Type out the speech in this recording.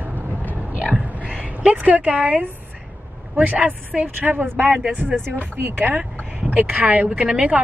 Yeah. Let's go, guys. Wish us safe travels. Bande size siyofika ekhaya. We're gonna make our